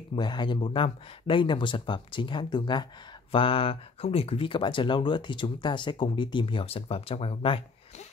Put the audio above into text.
12x45. Đây là một sản phẩm chính hãng từ Nga. Và không để quý vị các bạn chờ lâu nữa thì chúng ta sẽ cùng đi tìm hiểu sản phẩm trong ngày hôm nay.